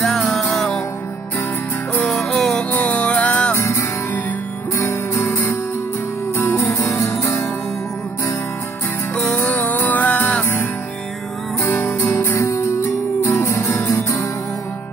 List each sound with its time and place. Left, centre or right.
0.0 s music: centre
2.0 s music: centre
2.7 s music: left
3.5 s music: left
9.1 s music: centre
9.4 s music: left
11.6 s music: left